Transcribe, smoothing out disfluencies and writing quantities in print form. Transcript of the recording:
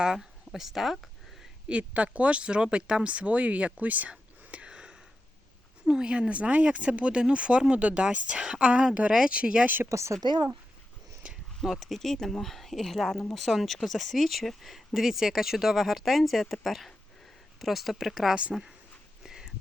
Ось так. І також зробить там свою якусь, ну, я не знаю, як це буде, ну, форму додасть. А, до речі, я ще посадила. Ну, от, відійдемо і глянемо. Сонечко засвічує. Дивіться, яка чудова гортензія тепер. Просто прекрасна.